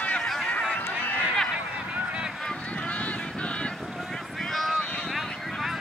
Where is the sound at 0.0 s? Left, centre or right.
Left.